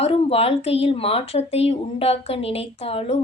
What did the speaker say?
வாழ்க்கையில் மாற்றத்தை உண்டாக்க நினைத்தாலும்.